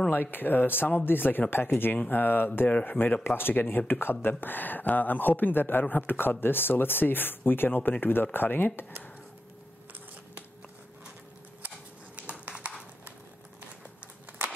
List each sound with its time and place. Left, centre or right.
0.1 s speech: left
2.0 s speech: left
2.7 s a man's voice: left
3.3 s speech: left
12.3 s a sound: right